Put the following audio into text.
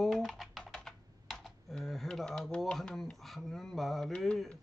해라고 하는 말을.